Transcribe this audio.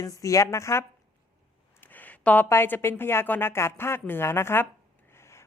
ลเซียสนะครับ ต่อไปจะเป็นพยากรณ์อากาศภาคเหนือนะครับ